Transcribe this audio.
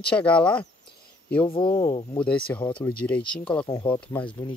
Chegar lá, eu vou mudar esse rótulo direitinho, colocar um rótulo mais bonitinho.